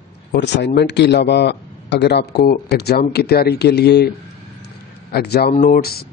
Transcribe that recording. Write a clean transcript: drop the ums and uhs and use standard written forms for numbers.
और असाइनमेंट के अलावा अगर आपको एग्ज़ाम की तैयारी के लिए एग्ज़ाम नोट्स।